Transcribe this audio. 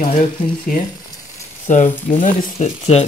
I/O pins here. So you'll notice that